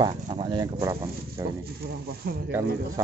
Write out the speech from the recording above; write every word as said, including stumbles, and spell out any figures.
Anaknya yang keberapa sejauh ini? Kan.